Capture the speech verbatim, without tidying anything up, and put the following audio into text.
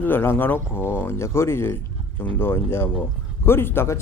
담가 놓고 이제 거리주 정도 이제 뭐 거리주도 아까.